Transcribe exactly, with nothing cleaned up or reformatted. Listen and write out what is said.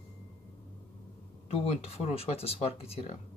اتنين فاصلة أربعة وشوية اصفار كتير اوي.